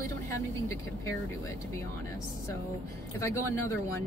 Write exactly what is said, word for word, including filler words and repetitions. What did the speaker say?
Don't have anything to compare to it, to be honest. So if I go another one,